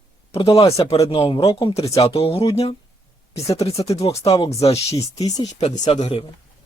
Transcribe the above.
Продалася перед Новим роком 30 грудня після 32 ставок за 6050 гривень.